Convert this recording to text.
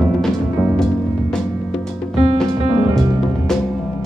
(no speech)